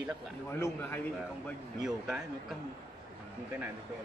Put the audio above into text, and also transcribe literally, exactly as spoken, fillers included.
Lắc lại. Ngói nung là hay bị cong vênh. Nhiều cái nó cong. Nhưng cái này tôi cho.